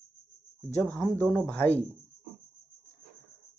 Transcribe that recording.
जब हम दोनों भाई।